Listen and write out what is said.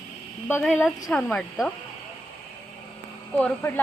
बघायलाच छान वाटतं. कोरफड.